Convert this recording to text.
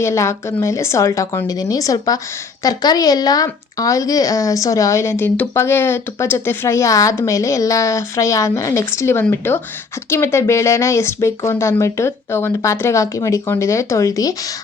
ಎಲ್ಲ ಹಾಕಿದ್ಮೇಲೆ ಸಾಲ್ಟ್ ಹಾಕ್ಕೊಂಡಿದ್ದೀನಿ. ಸ್ವಲ್ಪ ತರಕಾರಿ ಎಲ್ಲ ಆಯಿಲ್ಗೆ, ಸಾರಿ, ಆಯಿಲ್ ಅಂತೀನಿ, ತುಪ್ಪ ಜೊತೆ ಫ್ರೈ ಆದಮೇಲೆ, ಎಲ್ಲ ಫ್ರೈ ಆದಮೇಲೆ ನೆಕ್ಸ್ಟ್ ಇಲ್ಲಿ ಬಂದುಬಿಟ್ಟು ಅಕ್ಕಿ ಮತ್ತು ಬೇಳೆನ ಎಷ್ಟು ಬೇಕು ಅಂತ ಅಂದ್ಬಿಟ್ಟು ಒಂದು ಪಾತ್ರೆಗೆ ಹಾಕಿ ಮಡಿಕೊಂಡಿದ್ದೆ ತೊಳ್ದು.